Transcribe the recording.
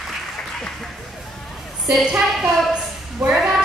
Sit tight, folks. We're about